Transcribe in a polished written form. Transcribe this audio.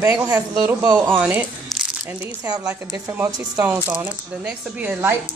Bangle has a little bow on it, and these have like a different multi-stones on them. The next will be a light